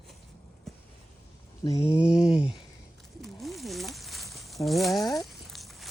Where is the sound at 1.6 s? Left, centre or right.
Centre.